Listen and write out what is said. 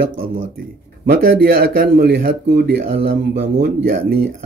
Yaqadhati. Maka dia akan melihatku di alam bangun, yakni